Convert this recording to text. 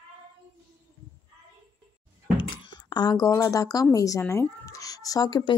A gola da camisa, né? Só que o